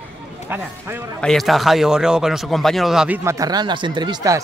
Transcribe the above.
Ahí está Javi Borrego con nuestro compañero David Matarrán, las entrevistas.